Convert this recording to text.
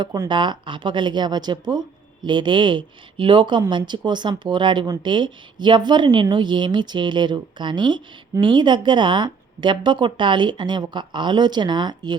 కుండా ఆపగలిగావా చెప్పు? లేదే. లోకం మంచి కోసం పోరాడి ఉంటే ఎవ్వరు నిన్ను ఏమీ చేయలేరు. కానీ నీ దగ్గర దెబ్బ కొట్టాలి అనే ఒక ఆలోచన.